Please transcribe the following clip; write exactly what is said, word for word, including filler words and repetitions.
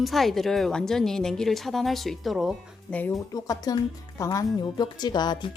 사이들을 완전히 냉기를 차단할 수 있도록 네, 요 똑같은 방한 요 벽지가.